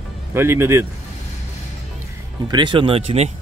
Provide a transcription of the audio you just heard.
Olha aí meu dedo. Impressionante, né?